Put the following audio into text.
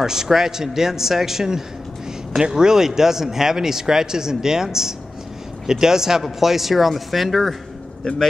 Our scratch and dent section, and it really doesn't have any scratches and dents. It does have a place here on the fender that may